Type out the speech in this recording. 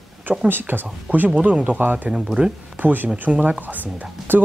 조금 식혀서 95도 정도가 되는 물을 부으시면 충분할 것 같습니다.